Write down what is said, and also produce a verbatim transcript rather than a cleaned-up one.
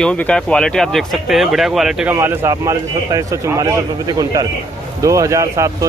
गेहूँ बिका है। क्वालिटी आप देख सकते हैं, बढ़िया क्वालिटी का माल है, साफ माल है। सत्ताईस सौ चौवालीस रुपये प्रति क्विंटल, दो हज़ार सात सौ।